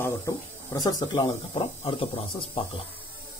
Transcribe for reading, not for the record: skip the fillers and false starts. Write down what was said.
ஆகட்டும். Pressure settle ஆனதுக்கப்புறம் அடுத்த ப்ராசஸ் பார்க்கலாம்.